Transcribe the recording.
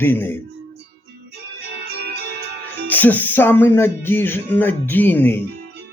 Це самий надійний.